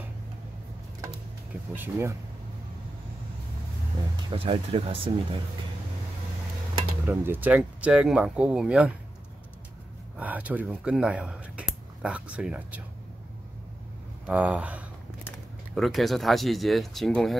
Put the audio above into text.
이렇게 보시면, 네, 키가 잘 들어갔습니다. 이렇게. 그럼 이제 잭만 꼽으면 조립은 끝나요. 이렇게 딱 소리 났죠. 이렇게 해서 다시 이제 진공.